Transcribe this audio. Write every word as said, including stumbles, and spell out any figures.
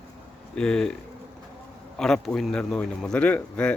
E, Arap oyunlarını oynamaları ve